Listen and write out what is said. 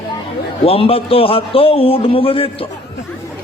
9, 10 ಊಟ ಮುಗಿದಿತ್ತು.